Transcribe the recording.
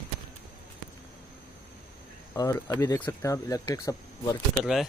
और अभी देख सकते हैं आप इलेक्ट्रिक सब वर्क कर रहा है।